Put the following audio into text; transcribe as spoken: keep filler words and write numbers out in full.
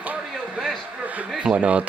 Bueno,